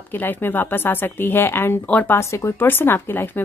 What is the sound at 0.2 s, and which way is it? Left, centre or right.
Speech, left.